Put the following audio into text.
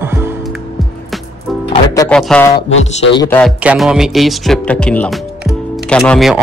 আরেকটা কথা বলতে চাই, এটা কেন আমি এই স্ট্রেপটা কিনলাম, কেন আমি